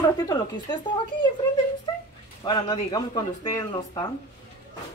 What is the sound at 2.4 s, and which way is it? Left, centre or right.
Speech, centre.